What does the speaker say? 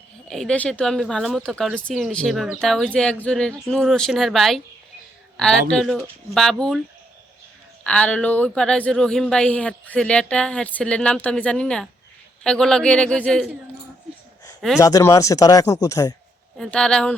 এই দেশে তো আমি ভালো মতো কারো চিনি সেইভাবে। তা ওই যে একজনের নূর হোসেনের ভাই, আর একটা হলো বাবুল, আর হলো ওই পাড়ায় যে রহিম ভাই, হ্যার ছেলে একটা, হ্যার ছেলের নাম তো আমি জানি না। হ্যাঁ গোলা গেলে যে যাদের মারছে তারা এখন কোথায়? তারা এখন।